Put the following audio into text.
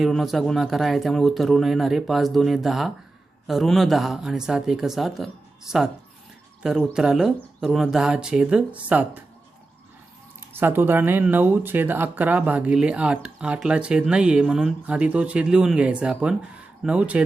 ऋणाचा गुणाकार आहे, त्यामुळे उत्तर ऋण येणार आहे. 5 दोन्ही 10, ऋण 10 आणि 7 1 7, 7. तर उत्तर आलं ऋण 10 छेद 7. सात उदाहरण आहे 9 छेद 11 भागिले 8. 8ला छेद नाही आहे म्हणून आधी तो छेद लिहून घ्यायचा आपण. 9 छेद.